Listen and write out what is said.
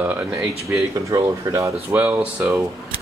An HBA controller for that as well, so.